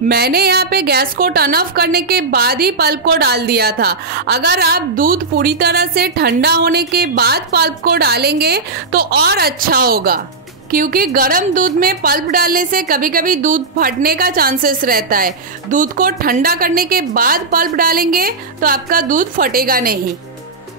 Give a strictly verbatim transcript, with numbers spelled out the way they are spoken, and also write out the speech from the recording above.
मैंने यहाँ पे गैस को टर्न ऑफ करने के बाद ही पल्प को डाल दिया था। अगर आप दूध पूरी तरह से ठंडा होने के बाद पल्प को डालेंगे तो और अच्छा होगा, क्योंकि गर्म दूध में पल्प डालने से कभी-कभी दूध फटने का चांसेस रहता है। दूध को ठंडा करने के बाद पल्प डालेंगे तो आपका दूध फटेगा नहीं।